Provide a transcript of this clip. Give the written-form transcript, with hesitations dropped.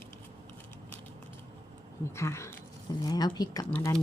นี่ค่ะ เสร็จแล้วพลิกกลับมาด้าน